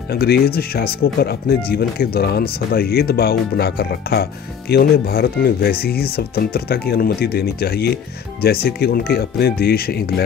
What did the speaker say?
अंग्रेज शासकों पर अपने जीवन के दौरान सदा ये दबाव बनाकर रखा कि उन्हें भारत में वैसी ही स्वतंत्रता की अनुमति देनी चाहिए जैसे कि उनके अपने देश इंग्लैंड।